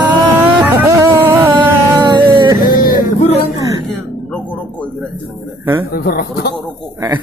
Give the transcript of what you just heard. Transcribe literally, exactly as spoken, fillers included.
Rokok-rokok iki rek jenenge rek. Rokok-rokok.